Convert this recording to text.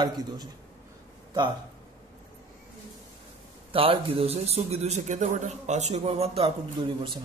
કીધો છે, તાર કીધો છે. શું કીધું છે કે તો બેટા, પાછું એકવાર વાંચતો, આકૃતિ દોરવી પડશે.